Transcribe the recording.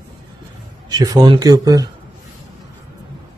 Chiffon के ऊपर।